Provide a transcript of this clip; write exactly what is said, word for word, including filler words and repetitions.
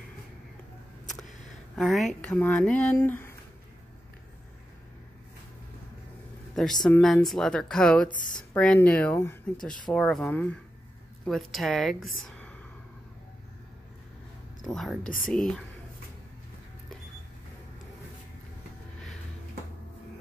All right, come on in. There's some men's leather coats, brand new. I think there's four of them with tags. It's a little hard to see.